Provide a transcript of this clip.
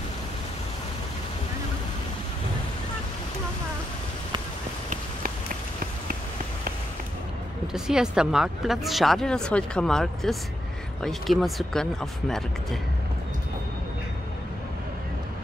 Und das hier ist der Marktplatz. Schade, dass heute kein Markt ist, aber ich gehe mal so gern auf Märkte.